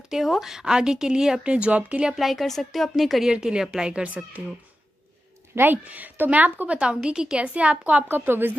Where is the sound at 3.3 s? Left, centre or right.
Centre.